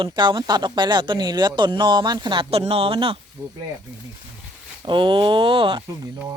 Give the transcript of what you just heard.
ต้นเก่ามันตัดออกไปแล้วต้นนี้เหลือต้นนอมันขนาดต้นนอมันเนาะ บุกแรกนี่นี่ โอ้ ซุ่มนี่นอ